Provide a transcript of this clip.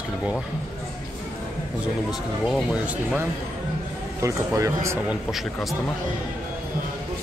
Баскетбола. Зону баскетбола мы ее снимаем. Только поверхностно. Вон пошли кастомы.